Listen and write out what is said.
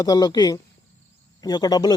ఖాతాల్లోకి ఈ యొక్క డబ్బులు.